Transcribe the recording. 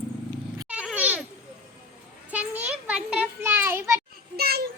Chunni butterfly.